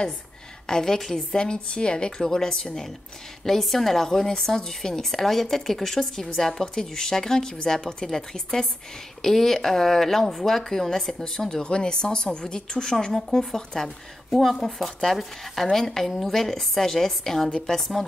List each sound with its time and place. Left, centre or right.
0.7 s a woman's voice: centre